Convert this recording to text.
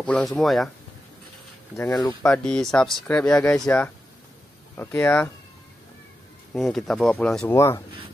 Pulang semua ya. Jangan lupa di subscribe ya guys ya. Oke ya. Nih kita bawa pulang semua.